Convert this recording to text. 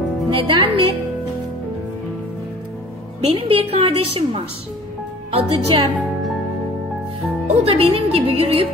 Neden mi? Benim bir kardeşim var. Adı Cem. O da benim gibi yürüyüp